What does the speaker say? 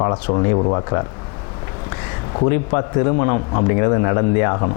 கால சூழ்நிலையை உருவாக்குறார். குறிப்பாக திருமணம் அப்படிங்கிறது நடந்தே ஆகணும்.